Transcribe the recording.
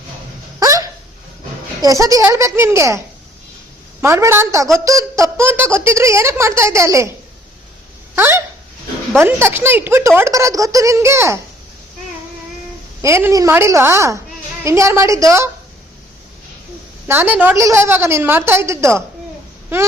ಹಾಂ, ಎಸತಿ ಹೇಳ್ಬೇಕು ನಿನಗೆ ಮಾಡಬೇಡ ಅಂತ ಗೊತ್ತು, ತಪ್ಪು ಅಂತ ಗೊತ್ತಿದ್ರು ಏನಕ್ಕೆ ಮಾಡ್ತಾ ಇದ್ದೆ ಅಲ್ಲಿ? ಹಾಂ, ಬಂದ ತಕ್ಷಣ ಇಟ್ಬಿಟ್ಟು ಓಡ್ ಬರೋದು ಗೊತ್ತು ನಿನಗೆ? ಏನು ನೀನು ಮಾಡಿಲ್ವಾ? ಇನ್ಯಾರು ಮಾಡಿದ್ದು? ನಾನೇ ನೋಡ್ಲಿಲ್ವಾ ಇವಾಗ ನೀನು ಮಾಡ್ತಾ ಇದ್ದಿದ್ದು? ಹ್ಞೂ.